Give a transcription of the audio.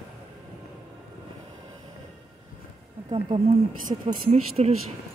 А там, по-моему, 58-й, что ли, же.